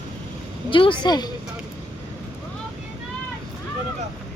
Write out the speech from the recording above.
Juice eh.